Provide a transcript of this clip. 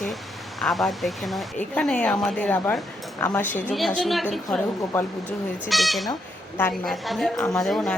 আবার দেখে নাও, এখানে আমাদের আবার আমার সেজো ভাসুরদের ঘরেও গোপাল পুজো হয়েছে, দেখে নাও। তার নাতনি, আমাদেরও।